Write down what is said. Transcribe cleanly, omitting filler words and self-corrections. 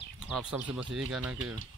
आप सबसे बस यही कहना कि।